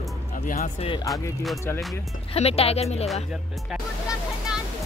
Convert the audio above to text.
अब यहाँ से आगे की ओर चलेंगे, हमें टाइगर मिलेगा।